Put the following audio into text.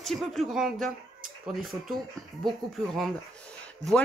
Petit peu plus grande, pour des photos beaucoup plus grandes. Voilà.